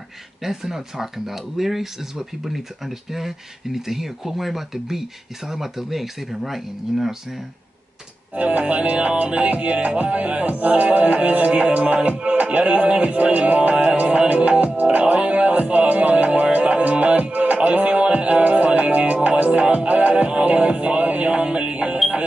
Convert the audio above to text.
That's what I'm talking about. Lyrics is what people need to understand and need to hear. Quit worrying about the beat. It's all about the lyrics they've been writing. You know what I'm saying? Still complaining, I don't really get it. Fuck bitches getting money. Yeah, these niggas really gon' act funny. But all you ever fuck, only worry about the money. If you wanna act funny, get what's up. I got it on fuck, yeah, I'm really in the